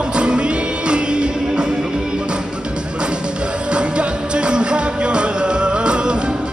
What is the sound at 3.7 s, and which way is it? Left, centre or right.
Music, right.